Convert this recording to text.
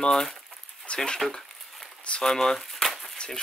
Mal 10 Stück, zweimal 10